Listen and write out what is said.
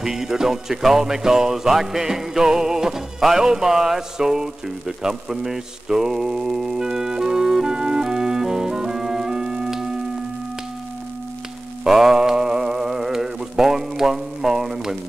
Peter, don't you call me, 'cause I can't go. I owe my soul to the company store. I was born one morning when